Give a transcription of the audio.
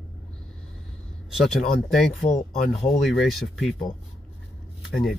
Such an unthankful, unholy race of people. And yet